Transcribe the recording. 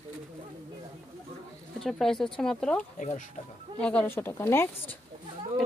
এটার প্রাইস হচ্ছে মাত্র 1100 টাকা। 1100 টাকা। নেক্সট।